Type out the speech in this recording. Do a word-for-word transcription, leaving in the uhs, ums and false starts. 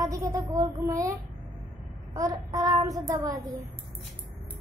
दिखे तो गोल घुमाए और आराम से दबा दिए।